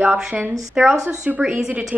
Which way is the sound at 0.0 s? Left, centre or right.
Right.